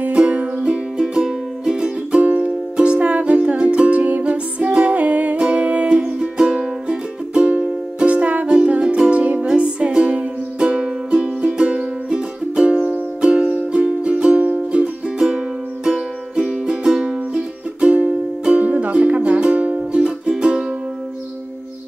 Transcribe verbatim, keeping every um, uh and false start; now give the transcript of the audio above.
Eu gostava tanto de você, gostava tanto de você. E o dó pra acabar.